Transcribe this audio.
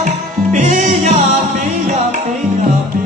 पिया पिया पिया।